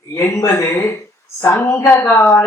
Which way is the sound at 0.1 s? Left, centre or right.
Left.